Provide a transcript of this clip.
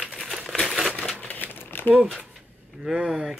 Whew. I